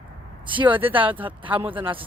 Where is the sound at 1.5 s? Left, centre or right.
Centre.